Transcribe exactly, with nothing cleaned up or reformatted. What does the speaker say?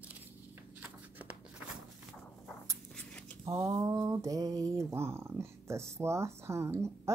All day long, the sloth hung